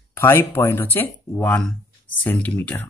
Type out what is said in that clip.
5 point হচ্ছে 1 centimetre.